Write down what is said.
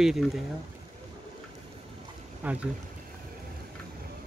일인데요. 아주.